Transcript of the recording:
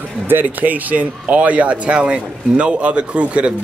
Dedication, all y'all talent, no other crew could have